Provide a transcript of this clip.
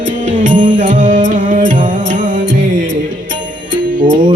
દાડાને.